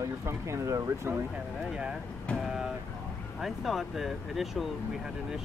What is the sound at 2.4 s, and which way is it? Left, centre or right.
Vehicle, centre.